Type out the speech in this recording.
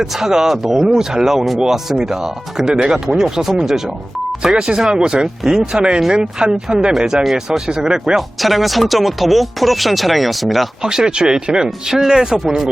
차가 너무 잘 나오는 것 같습니다. 근데 내가 돈이 없어서 문제죠. 제가 시승한 곳은 인천에 있는 한 현대 매장에서 시승을 했고요. 차량은 3.5 터보 풀옵션 차량이었습니다. 확실히 G80는 실내에서 보는